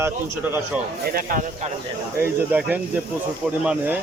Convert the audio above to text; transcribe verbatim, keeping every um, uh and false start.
তিনশো টাকা সহ। এই যে দেখেন যে প্রচুর পরিমাণে।